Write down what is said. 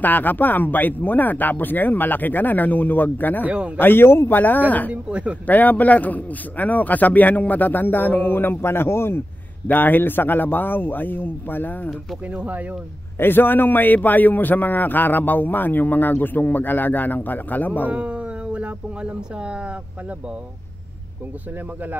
Ka pa, ang bait mo na. Tapos ngayon, malaki ka na, nanunuwag ka na. Ayun, Ayun pala. Ganun din po yun. Kaya pala, ano, kasabihan ng matatanda nung unang panahon. Dahil sa kalabaw, ayun pala. Doon po kinuha yun. Eh so anong maipayo mo sa mga karabaw man, yung mga gustong mag-alaga ng kalabaw? Mga wala pong alam sa kalabaw. Kung gusto nila mag-alaga,